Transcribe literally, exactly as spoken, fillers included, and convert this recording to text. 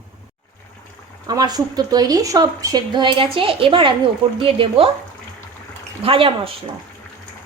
আমার শুক্তো তৈরি, সব সেদ্ধ হয়ে গেছে। এবার আমি ওপর দিয়ে দেব ভাজা মশলা।